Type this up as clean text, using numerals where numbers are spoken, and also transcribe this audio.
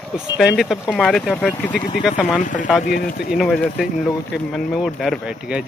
उस टाइम भी सबको मारे थे और शायद किसी किसी का सामान पलटा दिए थे, तो इन वजह से इन लोगों के मन में वो डर बैठ गया।